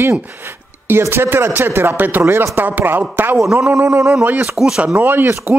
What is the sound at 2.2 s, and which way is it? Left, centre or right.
Speech, right.